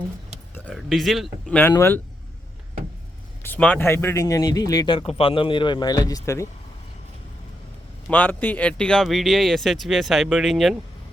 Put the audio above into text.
Diesel manual smart hybrid engine ఇది. లీటర్కు 19-20 mileage ఇస్తుంది. Maruti Ertiga VDI SHVS hybrid engine.